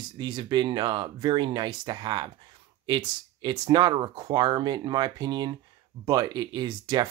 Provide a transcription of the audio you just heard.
These have been very nice to have. It's not a requirement in my opinion, but it is